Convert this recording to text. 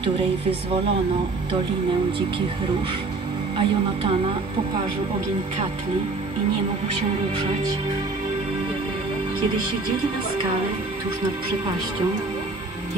Której wyzwolono Dolinę Dzikich Róż, a Jonatana poparzył ogień katli i nie mógł się ruszać. Kiedy siedzieli na skale tuż nad przepaścią,